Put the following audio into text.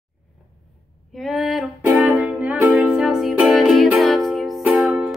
Your little brother never tells you, but he loves you so.